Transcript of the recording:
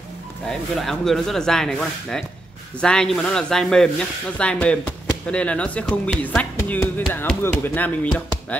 Đấy, một cái loại áo mưa nó rất là dai này các bạn này. Đấy, dai nhưng mà nó là dai mềm nhá, nó dai mềm cho nên là nó sẽ không bị rách như cái dạng áo mưa của Việt Nam mình đâu. Đấy.